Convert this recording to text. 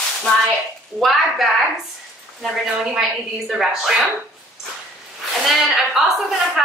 My wag bags, never know when you might need to use the restroom. And then I'm also gonna